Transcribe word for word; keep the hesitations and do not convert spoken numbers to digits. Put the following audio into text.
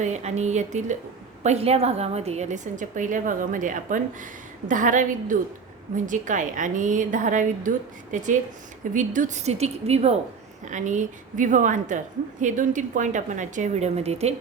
आणि यातील पहिल्या भागामध्ये, या लेसनच्या पहिल्या भागामध्ये आपण धाराविद्युत म्हणजे काय आणि धाराविद्युत त्याचे विद्युत स्थितिक विभव आणि विभवांतर हे दोन तीन पॉईंट आपण आजच्या व्हिडिओमध्ये इथे.